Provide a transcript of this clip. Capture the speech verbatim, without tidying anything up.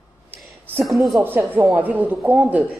Ce que nous observons à Vila do Conde.